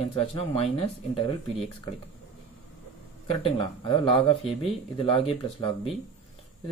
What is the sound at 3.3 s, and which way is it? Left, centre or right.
Speech, centre.